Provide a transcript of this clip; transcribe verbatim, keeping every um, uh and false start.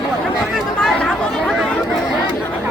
ไม่สบายถามผม